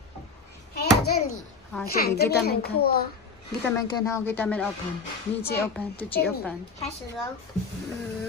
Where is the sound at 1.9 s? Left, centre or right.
Left.